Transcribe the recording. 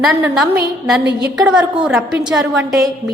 నన్ను నమ్మి నన్ను ఇక్కడి వరకు రప్పించారు అంటే మీ